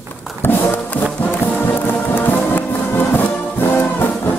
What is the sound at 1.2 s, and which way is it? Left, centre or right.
Music, left.